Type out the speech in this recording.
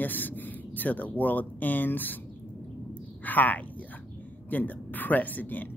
Till the world ends, higher than the president.